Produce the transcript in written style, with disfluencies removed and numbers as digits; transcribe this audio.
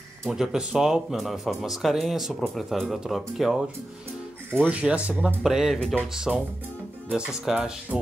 Bom dia pessoal, meu nome é Fábio Mascarenhas, sou proprietário da Tropic Audio. Hoje é a segunda prévia de audição dessas caixas, ou